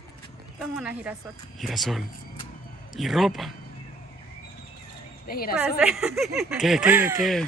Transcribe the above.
Como una girasol. Girasol. ¿Y ropa? De girasol. ¿Qué?